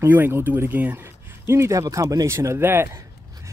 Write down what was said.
You ain't gonna do it again. You need to have a combination of that.